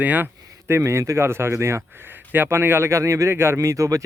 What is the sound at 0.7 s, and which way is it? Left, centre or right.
A man's voice, right.